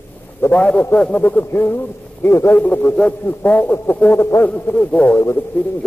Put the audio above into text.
The Bible says in the book of Jude, He is able to present you faultless before the presence of His glory with exceeding joy.